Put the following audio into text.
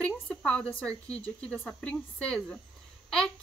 Principal dessa orquídea aqui, dessa princesa, é